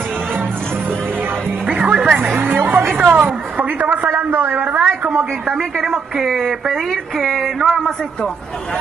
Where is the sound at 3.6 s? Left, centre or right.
Right.